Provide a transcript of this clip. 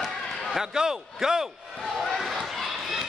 Now go, go!